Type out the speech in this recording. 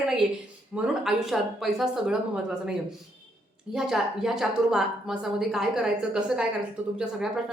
नाहीये. म्हणून आयुष्यात पैसा सगळं महत्त्वाचं नाही आहे. ह्या चातुर्मासामध्ये काय करायचं, कसं काय करायचं, तो तुमच्या सगळ्या प्रश्नांना.